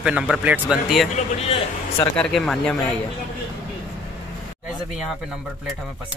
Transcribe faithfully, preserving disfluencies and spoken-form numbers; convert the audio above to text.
पे number plates बनती है, सरकार के मान्य में है ये। गाइस अभी यहाँ पे नंबर प्लेट हमें पसंद।